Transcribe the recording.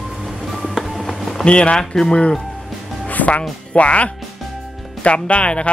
นี่นะคือมือ ฝั่งขวา กำได้นะครับ